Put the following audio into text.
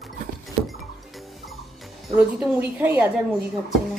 রোজই তো মুড়ি খাই, আজ আর মুড়ি খাচ্ছি না।